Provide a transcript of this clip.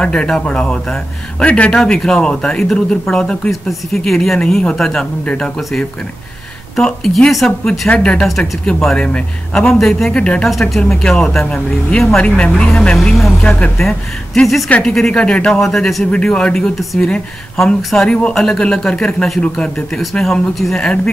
Data पड़ा होता है और ये डेटा बिखरा हुआ होता है, इधर उधर पड़ा होता है, कोई स्पेसिफिक एरिया नहीं होता जहाँ पे हम डेटा को सेव करें। तो ये सब कुछ है डेटा स्ट्रक्चर के बारे में। अब हम देखते हैं कि डेटा स्ट्रक्चर में क्या होता है। मेमोरी में, ये हमारी मेमोरी है। मेमोरी में हम क्या करते हैं, जिस जिस कैटेगरी का डेटा होता है, जैसे वीडियो, ऑडियो, तस्वीरें, हम सारी वो अलग अलग करके रखना शुरू कर देते हैं। उसमें हम लोग चीज़ें ऐड भी